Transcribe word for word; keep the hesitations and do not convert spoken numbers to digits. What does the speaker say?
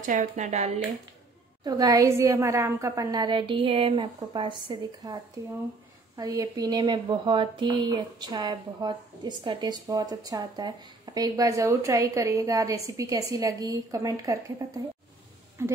चाहे उतना डाल ले। तो गाइज़ ये हमारा आम का पन्ना रेडी है। मैं आपको पास से दिखाती हूँ। और ये पीने में बहुत ही अच्छा है, बहुत इसका टेस्ट बहुत अच्छा आता है। आप एक बार ज़रूर ट्राई करिएगा। रेसिपी कैसी लगी कमेंट करके बताइए।